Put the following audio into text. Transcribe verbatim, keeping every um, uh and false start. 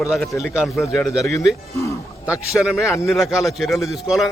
దాకా టెలికాన్ఫరెన్స్ చేయడం జరిగింది. తక్షణమే అన్ని రకాల చర్యలు తీసుకోవాలని.